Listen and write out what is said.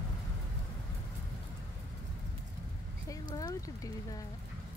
They love to do that.